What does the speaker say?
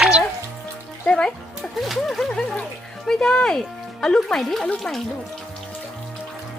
ได้ไหม ได้ไหม ไม่ได้เอาลูกใหม่ดิเอาลูกใหม่ลูก